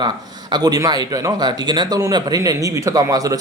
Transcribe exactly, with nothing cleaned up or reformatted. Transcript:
အကိုဒီမအေးအတွက်နော်ဒီဂဏန်းသုံးလုံးနဲ့ဗရိတ်နဲ့ညှိပြီးထွက်သွားမှာဆိုတော့။